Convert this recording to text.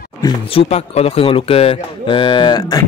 Supak odokké ngolukké.